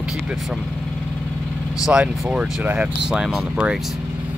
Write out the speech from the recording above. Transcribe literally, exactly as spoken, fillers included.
Keep it from sliding forward should I have to slam on the brakes.